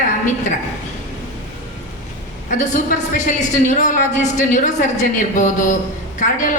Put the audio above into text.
ಮಿತ್ರ. ಅದು super specialist neurologist, neurosurgeon ಇರ್ಬೋದು, cardiologist.